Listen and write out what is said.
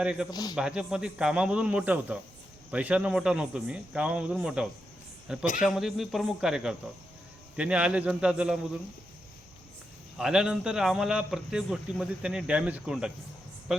कार्यकर्ता, पण भाजपमध्ये कामामधून मोठा होता, पैशानं मोठा नव्हतो मी, कामामधून मोठा होतो आणि पक्षामध्ये मी प्रमुख कार्यकर्ता होतो. त्यांनी आले जनता दलामधून, आल्यानंतर आम्हाला प्रत्येक गोष्टीमध्ये त्यांनी डॅमेज करून टाकले.